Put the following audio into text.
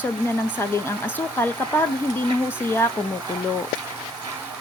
Na ng saging ang asukal kapag hindi na ho siya kumukulo.